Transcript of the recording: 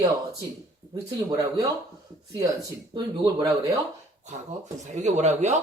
Written이 뭐라고요? 쓰여진. 또는 요걸 뭐라 그래요? 과거 분사. 이게 뭐라고요?